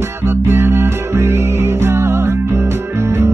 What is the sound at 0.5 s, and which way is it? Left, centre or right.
Music, right.